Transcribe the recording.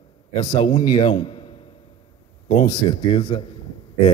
Essa união, com certeza, é.